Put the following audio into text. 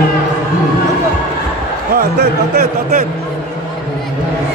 Atento, atento, atento.